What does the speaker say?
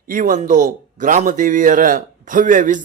ಈ ಒಂದು ಗ್ರಾಮದೇವಿಯರ ಭವ್ಯ.